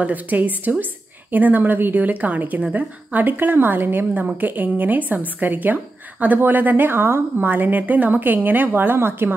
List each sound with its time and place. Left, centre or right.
0.0 s a woman's voice: right